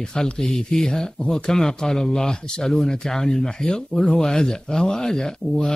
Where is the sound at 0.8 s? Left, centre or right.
Centre.